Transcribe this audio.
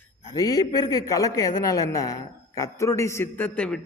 நிறைய பேருக்கு கலக்கம் எதனாலன்னா, கர்த்தருடைய சித்தத்தை விட்டு.